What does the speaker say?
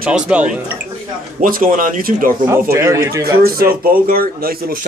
Thomas Bell. What's going on YouTube? Dark Mofo here with Curse of Bogart. Nice little